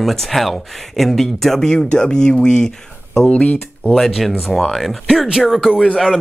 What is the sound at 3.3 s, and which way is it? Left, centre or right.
Speech, left.